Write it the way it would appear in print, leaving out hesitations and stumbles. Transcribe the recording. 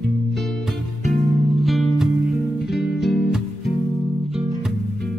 (no speech)